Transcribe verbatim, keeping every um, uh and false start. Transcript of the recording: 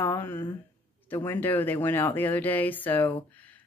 The window, they went out the other day, so.